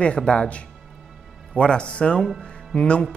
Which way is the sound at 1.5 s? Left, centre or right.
Left.